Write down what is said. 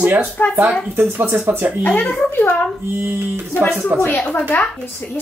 Spację. Tak, i wtedy spacja, spacja i... Ale ja tak robiłam. I spacja, spacja. Dobra, spróbuję, uwaga. Jeszcze.